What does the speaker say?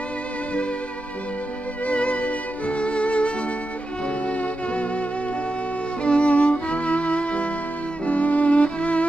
(no speech)